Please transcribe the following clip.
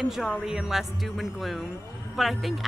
And jolly and less doom and gloom. But I think